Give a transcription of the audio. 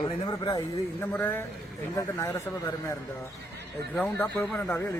இந்த முறை எங்கள்கிட்ட நகரசபை வறுமையாக இருந்தால் கிரவுண்டாக பெர்மனண்டாகவே.